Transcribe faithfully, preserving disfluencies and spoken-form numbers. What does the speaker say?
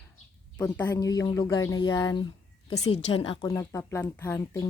Puntahan nyo yung lugar na yan kasi dyan ako nagpa-plant hunting.